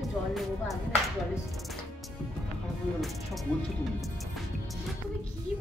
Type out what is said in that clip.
জল নেবো বা আগে না জলের মাথা খারাপ হয়ে গেল, কি সব বলছো তুমি? তুমি কি?